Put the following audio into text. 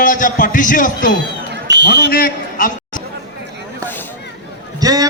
पाठीशी असतो. म्हणून एक जे.